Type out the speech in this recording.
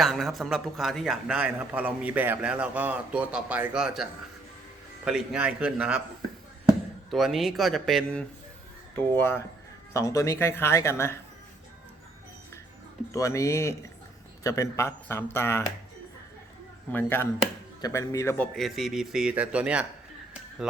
อย่างนะครับสำหรับลูกค้าที่อยากได้นะครับ พอเรามีแบบแล้วเราก็ตัวต่อไปก็จะ ผลิตง่ายขึ้นนะครับ ตัวนี้ก็จะเป็น ตัวสองตัวนี้คล้าย ๆกันนะ ตัวนี้ จะเป็นปลั๊กสามตา เหมือนกัน จะเป็นมีระบบ AC DC แต่ตัวเนี้ย